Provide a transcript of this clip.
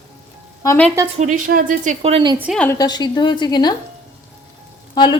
আমি একটা ছুরির সাহায্যে চেক করে নিচ্ছি আলুটা সিদ্ধ হয়েছে কিনা। আলু।